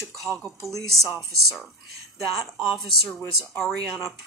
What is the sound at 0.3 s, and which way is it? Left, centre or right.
Speech, right.